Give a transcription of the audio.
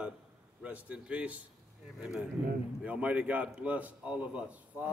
Rest in peace. Amen. Amen. May Almighty God bless all of us.